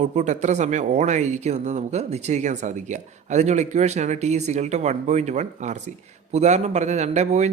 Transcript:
Output എത്ര സമയം on ആയിരിക്കുമെന്ന് നമുക്ക് നിശ്ചയിക്കാൻ സാധിക്കുക. അതിനുള്ള ഇക്വേഷനാണ് T is equal to 1.1 RC. ഉദാഹരണം പറഞ്ഞാൽ 2.